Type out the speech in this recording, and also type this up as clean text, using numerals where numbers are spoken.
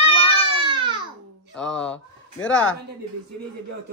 Wow! Oh, Mira.